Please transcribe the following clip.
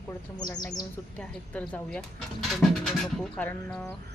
कुठं तर मुलांना घेऊन सुट्ट्या आहेत तर जाऊया. पण मी म्हणलं नको, कारण.